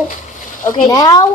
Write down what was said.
Okay. Now.